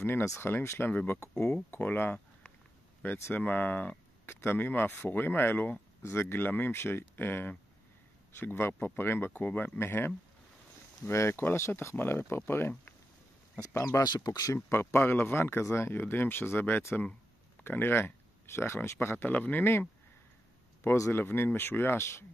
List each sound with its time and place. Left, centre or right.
0.4 s speech: left
1.3 s speech: centre
1.7 s speech: left
4.3 s speech: left
9.8 s speech: left
13.6 s speech: left
14.7 s speech: left
19.2 s speech: left
19.6 s speech: left
20.8 s speech: left
21.1 s speech: left